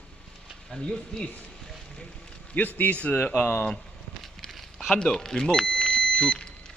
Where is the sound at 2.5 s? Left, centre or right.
Left.